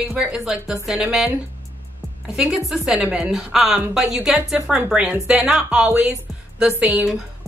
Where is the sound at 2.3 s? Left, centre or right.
Centre.